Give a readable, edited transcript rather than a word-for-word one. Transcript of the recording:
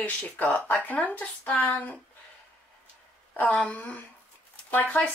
You've got. I can understand, like I